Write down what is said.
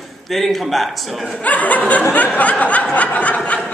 They didn't come back, so.